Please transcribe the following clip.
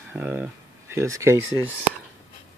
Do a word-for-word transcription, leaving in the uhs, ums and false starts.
Uh, Phillips cases.